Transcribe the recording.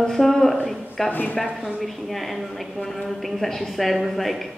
Also, like, got feedback from Virginia, and like one of the things that she said was like,